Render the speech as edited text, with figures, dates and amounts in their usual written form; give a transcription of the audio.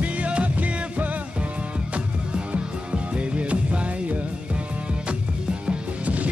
Be a giver. Play with fire.